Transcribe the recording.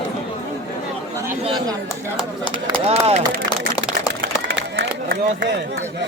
হ্যাঁ। আছে।